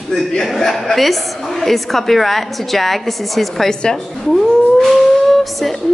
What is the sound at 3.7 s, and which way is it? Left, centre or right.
Speech, centre.